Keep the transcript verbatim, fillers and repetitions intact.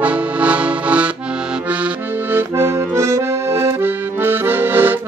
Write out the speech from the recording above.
(no speech)